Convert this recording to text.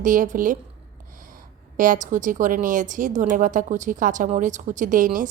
দিয়ে ফেলি। পেঁয়াজ কুচি করে নিয়েছি, ধনেপাতা কুচি, কাঁচামরিচ কুচি দেইনি।